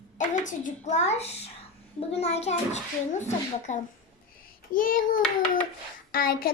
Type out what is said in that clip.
Evet çocuklar. Bugün erken çıkıyorsunuz. Hadi bakalım. Yuhu.